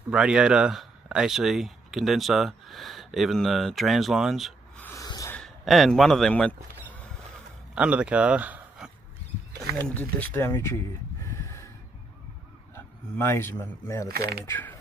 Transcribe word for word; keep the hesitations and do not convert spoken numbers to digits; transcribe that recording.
Radiator, A C, condenser, even the trans lines. And one of them went under the car and then did this damage here. Amazing amount of damage.